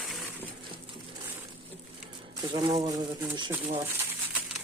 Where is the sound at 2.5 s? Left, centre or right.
Centre.